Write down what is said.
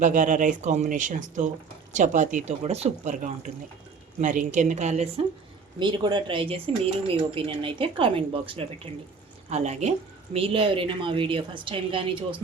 Bagara rice కాంబినేషన్స్తో చపాతీతో కూడా సూపర్గా ఉంటుంది. మరి ఇంకెందుకు ఆలస్యం, మీరు కూడా ట్రై చేసి మీరు మీ ఒపీనియన్ అయితే కామెంట్ బాక్స్లో పెట్టండి. అలాగే మీలో ఎవరైనా మా video first time కానీ చూస్తున్నారు.